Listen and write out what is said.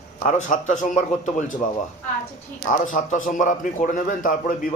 আরও 7টা সোমবার করতে বলছে বাবা। আচ্ছা ঠিক আছে। আরও 7টা সোমবার আপনি করে নেবেন, তারপরে বিবাহ।